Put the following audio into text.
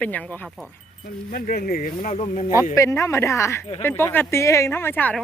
เป็นหยังก็ค่ะพ่อ มันเรื่องนี้เองมันอารมณ์มันไง อ๋อเป็นธรรมดา เป็นปกติเองธรรมชาติ